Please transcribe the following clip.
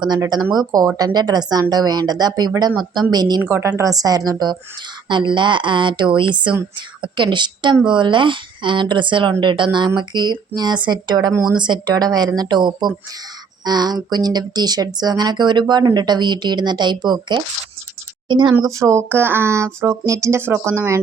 നോക്കുന്നുണ്ട് കേട്ടോ. നമുക്ക് കോട്ടന്റെ ഡ്രസ്സാണ് കേട്ടോ വേണ്ടത്. അപ്പോൾ ഇവിടെ മൊത്തം ബനിയൻ കോട്ടൺ ഡ്രസ്സായിരുന്നു കേട്ടോ. നല്ല ടോയ്സും ഒക്കെ ഉണ്ട്, ഇഷ്ടം പോലെ ഡ്രസ്സുകളുണ്ട് കേട്ടോ. നമുക്ക് ഈ സെറ്റോടെ 3 സെറ്റോടെ വരുന്ന ടോപ്പും കുഞ്ഞിന്റെ ടീഷർട്ട്സും അങ്ങനെയൊക്കെ ഒരുപാടുണ്ട് കേട്ടോ, വീട്ടിൽ ഇടുന്ന ടൈപ്പും ഒക്കെ. പിന്നെ നമുക്ക് ഫ്രോക്ക് നെറ്റിന്റെ ഫ്രോക്കൊന്നും വേണ്ട.